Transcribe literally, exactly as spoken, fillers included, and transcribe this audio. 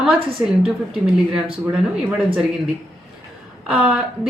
Amoxicillin two fifty milligrams కూడాను ఇవ్వడం జరిగింది. ఆ,